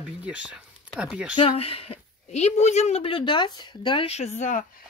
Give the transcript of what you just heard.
Обидишься. Объешься. Да. И будем наблюдать дальше за